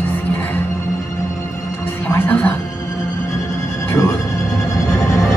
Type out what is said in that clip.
See myself out. Kill her.